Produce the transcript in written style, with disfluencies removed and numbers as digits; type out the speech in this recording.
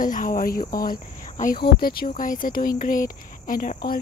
How are you all? I hope that you guys are doing great and are all